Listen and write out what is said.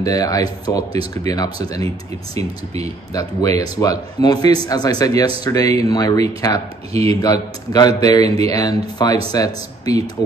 I thought this could be an upset, and it seemed to be that way as well. Monfils, as I said yesterday in my recap, he got it there in the end, 5 sets, beat